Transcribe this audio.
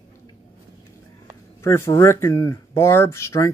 Pray for Rick and Barb, strength.